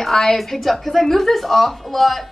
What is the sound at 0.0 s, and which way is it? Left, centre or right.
A woman's voice, centre.